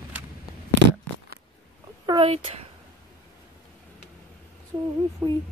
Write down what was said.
Alright. So if we